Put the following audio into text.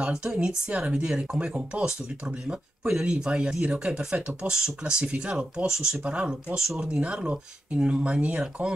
Iniziare a vedere com'è composto il problema, poi da lì vai a dire: ok, perfetto, posso classificarlo, posso separarlo, posso ordinarlo in maniera